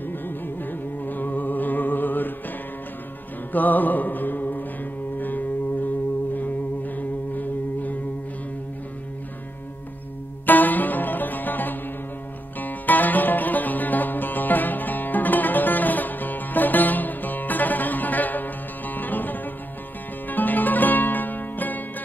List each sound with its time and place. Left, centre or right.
0.0 s music: left
3.5 s music: left
10.4 s music: left